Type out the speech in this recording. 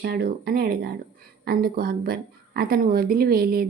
అని అడిగాడు. అందుకు అక్బర్, అతను వదిలివేయలేదు.